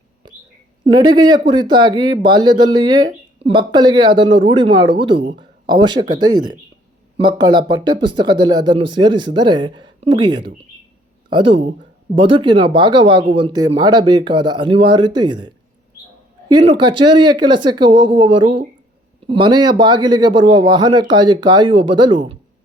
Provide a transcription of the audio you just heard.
ನಡಿಗೆಯ ಕುರಿತಾಗಿ ಬಾಲ್ಯದಲ್ಲಿಯೇ ಮಕ್ಕಳಿಗೆ ಅದನ್ನು ರೂಢಿ ಮಾಡುವುದು ಅವಶ್ಯಕತೆ ಇದೆ. ಮಕ್ಕಳ ಪಠ್ಯಪುಸ್ತಕದಲ್ಲಿ ಅದನ್ನು ಸೇರಿಸಿದರೆ ಮುಗಿಯದು. ಅದು ಬದುಕಿನ ಭಾಗವಾಗುವಂತೆ ಮಾಡಬೇಕಾದ ಅನಿವಾರ್ಯತೆ ಇದೆ. ಇನ್ನು ಕಚೇರಿಯ ಕೆಲಸಕ್ಕೆ ಹೋಗುವವರು ಮನೆಯ ಬಾಗಿಲಿಗೆ ಬರುವ ವಾಹನಕ್ಕಾಗಿ ಕಾಯುವ ಬದಲು.